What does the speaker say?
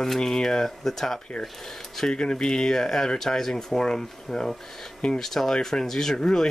the top here. So you're going to be advertising for them. You know, you can just tell all your friends these are really